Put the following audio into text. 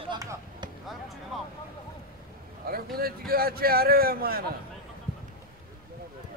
Аре, гуне тиги аче, аре, мана.